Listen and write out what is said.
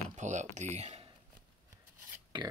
Pull out the